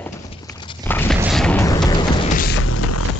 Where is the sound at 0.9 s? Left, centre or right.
Centre.